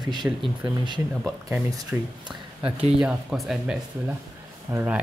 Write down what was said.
Information about chemistry. Okay, yeah, of course, add maths tu lah. Alright.